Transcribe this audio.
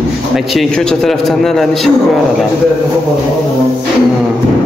Keyin ko'cha tarafdan nelarni ishlab qo'yaradi.